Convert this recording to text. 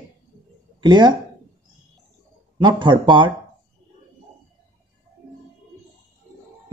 Clear? Now third part.